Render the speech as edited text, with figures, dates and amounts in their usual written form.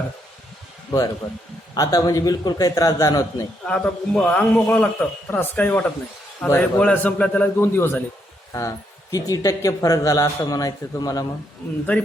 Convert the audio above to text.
बरं बरं आता म्हणजे बिलकुल काही त्रास जाणवत नाही? आता अंग मोकळं लागतं, त्रास काही वाटत नाही आता. हे गोळ्या संपल्या त्याला 2 दिवस झाले. हा, किती टक्के फरक झाला असं म्हणायचं तुम्हाला मग? तरी.